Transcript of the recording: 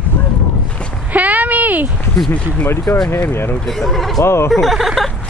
Hammy! Why do you call her Hammy? I don't get that. Whoa.